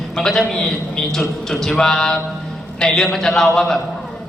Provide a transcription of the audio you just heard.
มันก็จะมีจุดที่ว่า ในเรื่องก็จะเล่าว่าแบบ